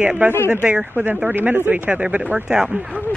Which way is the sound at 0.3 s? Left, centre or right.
Left.